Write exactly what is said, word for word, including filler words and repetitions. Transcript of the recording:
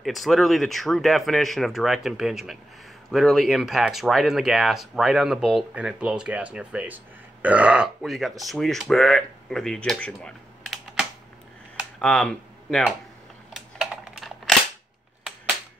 It's literally the true definition of direct impingement. Literally impacts right in the gas, right on the bolt, and it blows gas in your face. Where you got the Swedish or the Egyptian one. Um, now,